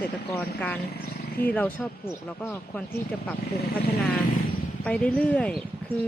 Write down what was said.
ษตรกรการที่เราชอบปลูกเราก็ควรที่จะปรับปรุงพัฒนา ไปเรื่อยๆคือ